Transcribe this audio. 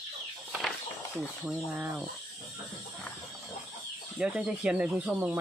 สูตรหวยลาว เดี๋ยวจังจะเขียนให้ผู้ชมเบิ่งใหม่